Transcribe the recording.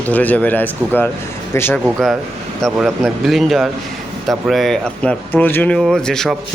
ধরে যাবে, rice cooker, pressure cooker, তারপরে আপনার ব্লেন্ডার, তারপরে আপনার প্রয়োজনীয় যেসব।